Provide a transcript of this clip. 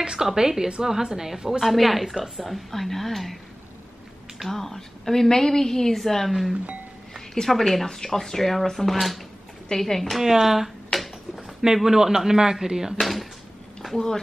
Drake's got a baby as well, hasn't he? I always forget he's got a son. I know. God. I mean, maybe he's probably in Austria or somewhere. Do you think? Yeah. Maybe not in America, do you not think? Well,